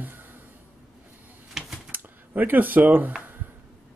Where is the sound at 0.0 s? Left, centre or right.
Right.